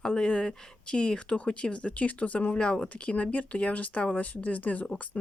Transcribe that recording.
Але ті, хто хотів, ті, хто замовляв такий набір, то я вже ставила сюди знизу.